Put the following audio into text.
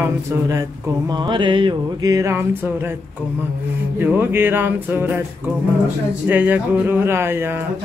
Ram Surat Kumar Yogi Ram Surat Kumar Yogi Ram Surat Kumar Jaya Guru Raya.